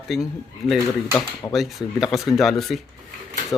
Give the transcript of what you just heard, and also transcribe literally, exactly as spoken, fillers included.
Ating nilagay ko rito. Okay, so binaklas kong jalousie. So,